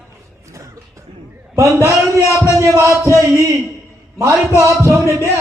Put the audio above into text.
બંધારણની આપણે જે વાત છે એ મારી તો આપ સૌને બે.